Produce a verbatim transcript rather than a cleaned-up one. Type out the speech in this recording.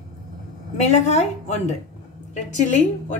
மிளகாய் ஒன்று, red chilli.